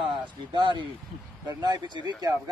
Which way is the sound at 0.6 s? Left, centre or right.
Right.